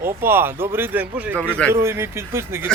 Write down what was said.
Опа, добрий день. Боже, який Добрий день. Здоровий мій підписник.